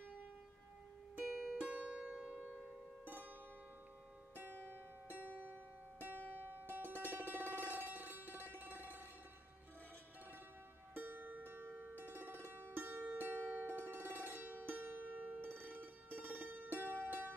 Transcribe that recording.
(no speech)